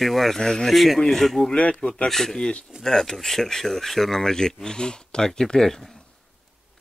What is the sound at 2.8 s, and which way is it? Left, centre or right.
Speech, centre.